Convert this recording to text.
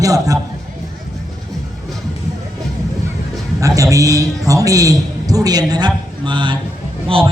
ยอดครับ ครับจะมีของดีทุเรียนนะครับ มามอบ